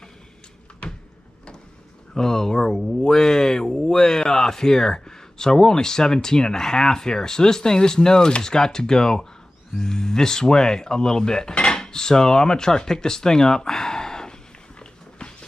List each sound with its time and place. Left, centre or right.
2.1 s speech: centre
11.5 s cutlery: centre
14.8 s a sound: left